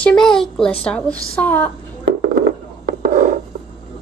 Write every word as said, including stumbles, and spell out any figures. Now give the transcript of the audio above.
You make. Let's start with salt.